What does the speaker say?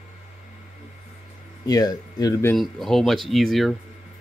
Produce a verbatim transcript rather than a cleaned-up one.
Yeah, it would have been a whole much easier.